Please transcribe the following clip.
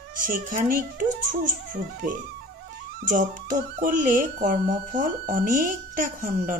সেখানে একটু ছুঁচ ফুটবে। জপ তপ করলে কর্মফল অনেকটা খণ্ডন।